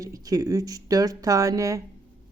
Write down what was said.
2, 3, 4 tane.